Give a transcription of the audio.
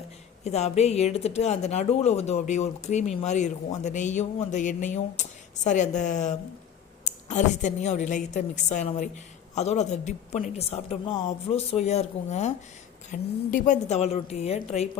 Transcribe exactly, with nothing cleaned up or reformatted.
இதை அப்படியே எடுத்துகிட்டு அந்த நடுவில் வந்து அப்படியே ஒரு க்ரீமி மாதிரி இருக்கும். அந்த நெய்யும் அந்த எண்ணெயும், சாரி, அந்த அரிசி தண்ணியும் அப்படி லைட்டாக மிக்ஸ் ஆன மாதிரி அதோடு அதை டிப் பண்ணிவிட்டு சாப்பிட்டோம்னா அவ்வளோ சுவையாக இருக்குங்க. கண்டிப்பாக இந்த தவள் ரொட்டியை ட்ரை.